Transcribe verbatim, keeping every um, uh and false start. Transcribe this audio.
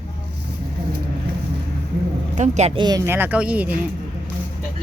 ต้องจัดเองเนี่ยละเก้าอี้ทีนี้